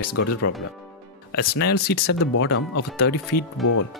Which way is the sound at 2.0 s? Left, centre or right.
Left.